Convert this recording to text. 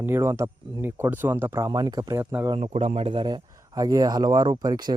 ಕೊಡಿಸುವಂಥ ಪ್ರಾಮಾಣಿಕ ಪ್ರಯತ್ನಗಳನ್ನು ಕೂಡ ಮಾಡಿದ್ದಾರೆ. ಹಾಗೆಯೇ ಹಲವಾರು ಪರೀಕ್ಷೆ.